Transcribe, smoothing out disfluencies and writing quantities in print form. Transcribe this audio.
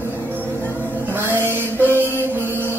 My baby.